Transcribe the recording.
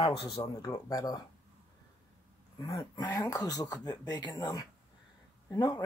Trousers on, they'd look better. My ankles look a bit big in them. They're not.